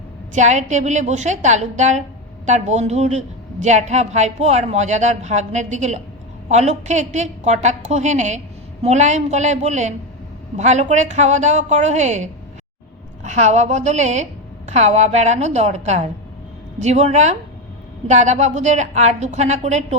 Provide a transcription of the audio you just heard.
চায়ের টেবিলে বসে তালুকদার তার বন্ধুর জ্যাঠা ভাইপো আর মজাদার ভাগ্নের দিকে অলক্ষ্যে একটি কটাক্ষ হেনে মোলায়েম গলায় বললেন, ভালো করে খাওয়া দাওয়া করো হে, হাওয়া বদলে খাওয়া বেড়ানো দরকার। জীবনরাম, দাদাবাবুদের আর দুখানা করে।